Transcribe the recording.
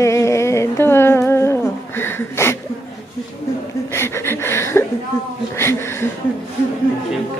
Ntuj.